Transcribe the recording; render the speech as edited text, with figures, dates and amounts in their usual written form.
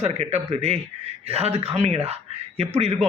Sir getup, டேய் ஏதாவது காமிங்கடா, எப்படி இருக்கும்.